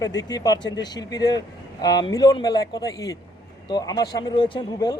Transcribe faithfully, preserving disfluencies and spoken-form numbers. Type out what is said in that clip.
দেখতেই পাচ্ছেন যে শিল্পীদের আহ, মিলন মেলা, এক কথা ঈদ। তো আমার সামনে রয়েছেন রুবেল।